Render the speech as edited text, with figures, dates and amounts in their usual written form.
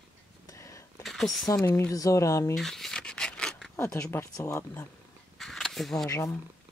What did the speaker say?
Tylko z samymi wzorami. Ale też bardzo ładne, uważam.